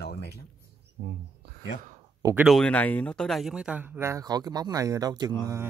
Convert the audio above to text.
Lội mệt lắm. Ừ. Hiểu. Ủa cái đuôi này nó tới đây chứ mấy ta, ra khỏi cái móng này đâu chừng.